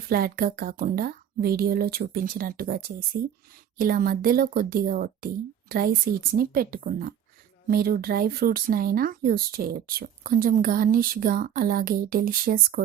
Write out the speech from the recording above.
ఫ్లాట్గా కాకుండా వీడియోలో చూపించినట్టుగా చేసి ఇలా మధ్యలో కొద్దిగా ఒత్తి డ్రై సీడ్స్ని పెట్టుకుందాం. మీరు డ్రై ఫ్రూట్స్ని అయినా యూస్ చేయొచ్చు. కొంచెం గార్నిష్గా అలాగే డెలిషియస్.